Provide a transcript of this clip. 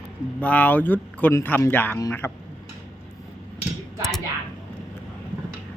บ่าวยุทธคนทำยางนะครับ การยาง